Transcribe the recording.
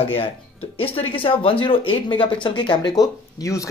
गया है। तो इस तरीके से आप 108 मेगापिक्सल के कैमरे को यूज।